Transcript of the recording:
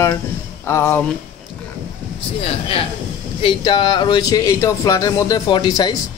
এইটা রয়েছে, এইটাও ফ্ল্যাটের মধ্যে 40 সাইজ।